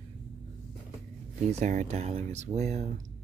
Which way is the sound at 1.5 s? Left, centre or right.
Right.